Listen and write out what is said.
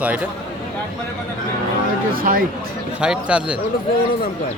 এটা 60 চার্জের।